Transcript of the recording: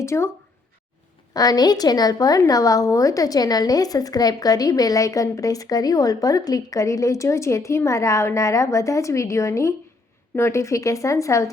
લેજો અને ચેનલ પર નવા હોય તો ચેનલને સબસ્ક્રાઈબ કરી bell icon press કરી ઓલ પર ક્લિક કરી લેજો, જેથી મારા આવનારા બધા જ વિડીયોની નોટિફિકેશન સૌથી